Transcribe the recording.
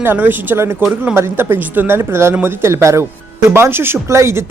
అన్వేషించాలనే కోరికను మరింత పెంచుతుందని ప్రధాని మోదీ తెలిపారు. శుభాంశు శుక్లా ఇది.